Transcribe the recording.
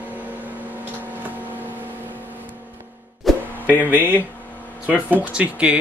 BMW 1250 GS.